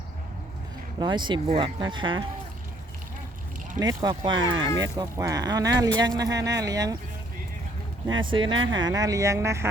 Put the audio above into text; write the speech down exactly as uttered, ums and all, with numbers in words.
ร้อยสิบบวกนะคะ เมตรกว่ากว่าเมตรกว่ากว่าเอาหน้าเลี้ยงนะคะหน้าเลี้ยง หน้าซื้อหน้าหาหน้าเลี้ยงนะคะ